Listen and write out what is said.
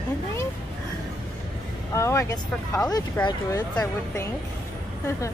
Really? Oh, I guess for college graduates, I would think.